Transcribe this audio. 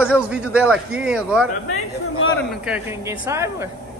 Fazer os vídeos dela aqui, hein, agora. Ainda bem que foi embora, não quer que ninguém saiba, ué.